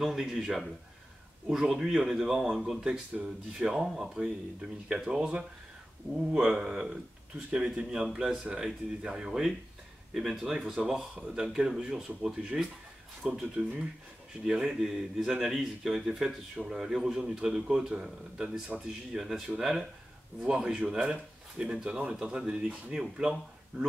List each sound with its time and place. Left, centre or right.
0.0 s speech: centre
2.9 s speech: right; by 10.6 s centre
10.6 s speech: right
13.2 s speech: centre
14.4 s speech: centre
20.3 s speech: right